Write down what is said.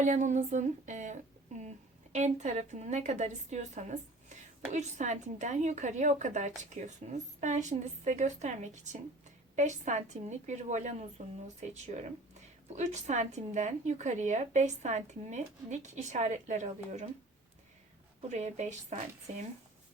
Volanınızın en tarafını ne kadar istiyorsanız bu 3 santimden yukarıya o kadar çıkıyorsunuz. Ben şimdi size göstermek için 5 santimlik bir volan uzunluğu seçiyorum. Bu 3 santimden yukarıya 5 santimlik işaretler alıyorum. Buraya 5 santim.